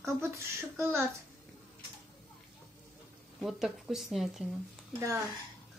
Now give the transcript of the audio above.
Как будто шоколад. Вот так вкуснятина. Да.